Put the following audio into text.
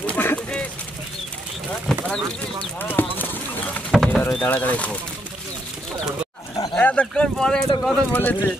এবার ওই দাঁড়ায় দাঁড়ায় খো। এতক্ষণ পরে একটা কথা বলেছে।